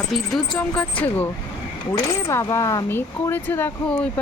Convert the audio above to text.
বিদ্যুৎ চমকাচ্ছে গো, ওরে বাবা, মেঘ করেছে দেখো ওই।